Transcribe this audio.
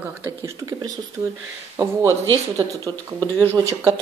Такие штуки присутствуют. Вот здесь вот этот вот как бы движочек, который